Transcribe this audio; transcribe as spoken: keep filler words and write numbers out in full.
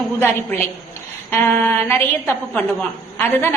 ஊதாரி பிள்ளை, ஆஹ் நிறைய தப்பு பண்ணுவான். அதுதான்.